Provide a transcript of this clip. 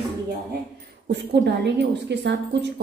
लिया है उसको डालेंगे, उसके साथ कुछ।